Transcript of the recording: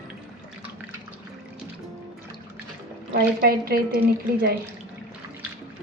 White white રહે તે નીકળી જાય.